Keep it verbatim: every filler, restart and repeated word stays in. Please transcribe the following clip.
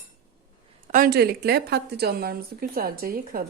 Öncelikle patlıcanlarımızı güzelce yıkadık.